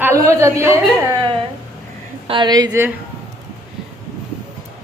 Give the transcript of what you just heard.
আলু ভাজা দিয়ে, হ্যাঁ। আর এই যে।